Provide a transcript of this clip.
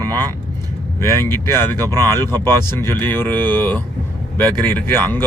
வாங்கிட்டு அதுக்கப்புறம் அல் ஹபாஸ்ன்னு சொல்லி ஒரு பேக்கரி இருக்குது, அங்கே.